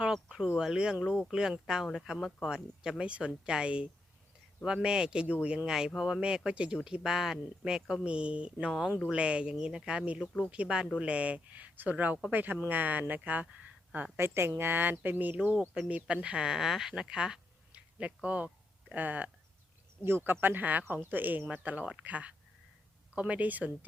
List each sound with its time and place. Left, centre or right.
0.0 s speech: centre
14.2 s speech: right
15.7 s speech: centre
20.1 s speech: right